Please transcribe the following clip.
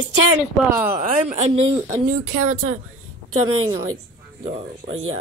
It's Tennis Ball. I'm a new character coming, like, oh, yeah.